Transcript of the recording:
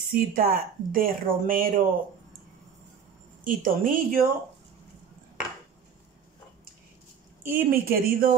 De romero y tomillo. Y mi querido